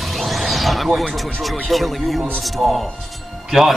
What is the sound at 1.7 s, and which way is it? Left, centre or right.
Speech, centre.